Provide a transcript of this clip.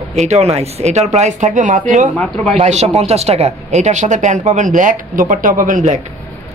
এটাও নাইস। এটার প্রাইস থাকবে মাত্র 2250 টাকা। এটার সাথে প্যান্ট পাবেন ব্ল্যাক, দোপাট্টাও পাবেন ব্ল্যাক।